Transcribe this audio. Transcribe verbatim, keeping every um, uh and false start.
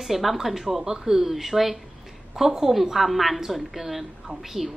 Sebum Control ก็คือช่วย ควบคุมความมันส่วนเกินของผิว